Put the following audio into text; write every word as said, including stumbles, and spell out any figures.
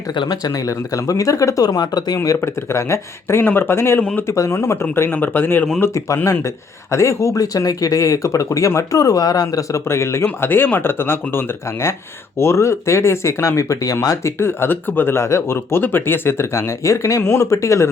ஞாயிற்றுக்கிழமை சென்னையிலிருந்து கிளம்பும். இதற்கடுத்து ஒரு மாற்றத்தையும் ஏற்படுத்தியிருக்கிறாங்க. ட்ரெயின் நம்பர் பதினேழு முந்நூற்றி பதினொன்று மற்றும் ட்ரெயின் நம்பர் பதினேழு முந்நூற்றி பன்னெண்டு அதே ஹூப்ளி சென்னைக்கு இடையே இயக்கப்படக்கூடிய மற்றொரு வாராந்திர சிறப்பு ரயில்லையும் அதே மாற்றத்தை தான் கொண்டு வந்திருக்காங்க. ஒரு third AC economy பெட்டியை மாற்றிட்டு அதுக்கு பதிலாக ஒரு பொது பெட்டியை சேர்த்துருக்காங்க. ஏற்கனவே மூணு பெட்டிகள்.